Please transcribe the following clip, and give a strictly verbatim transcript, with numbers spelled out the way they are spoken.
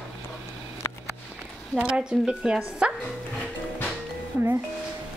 나갈 준비 되었어? 오늘.